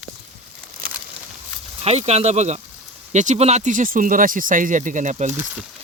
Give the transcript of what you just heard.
हाही कांदा बघा, याची पण अतिशय सुंदर अशी साईज या ठिकाणी आपल्याला दिसते.